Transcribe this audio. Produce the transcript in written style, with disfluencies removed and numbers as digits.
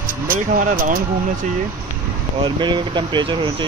Milk हमारा round घूमना चाहिए और मिल्क का टेम्परेचर होना चाहिए।